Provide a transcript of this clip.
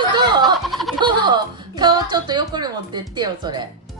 どう？顔ちょっと横に持ってってよ、それ。